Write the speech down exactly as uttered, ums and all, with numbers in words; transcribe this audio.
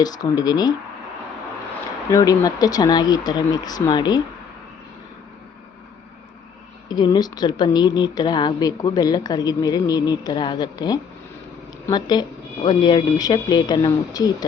ಸೇರಿಸ್ಕೊಂಡಿದ್ದೀನಿ ನೋಡಿ. ಮತ್ತೆ ಚೆನ್ನಾಗಿ ಈ ಥರ ಮಿಕ್ಸ್ ಮಾಡಿ. ಇದು ಇನ್ನೂ ಸ್ವಲ್ಪ ನೀರು ನೀರು ಥರ ಆಗಬೇಕು. ಬೆಲ್ಲ ಕರಗಿದ ಮೇಲೆ ನೀರು ನೀರು ಥರ ಆಗುತ್ತೆ. ಮತ್ತು ಒಂದೆರಡು ನಿಮಿಷ ಪ್ಲೇಟನ್ನು ಮುಚ್ಚಿ ಈ ಥರ.